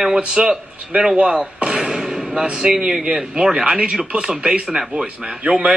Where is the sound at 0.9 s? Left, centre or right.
Right.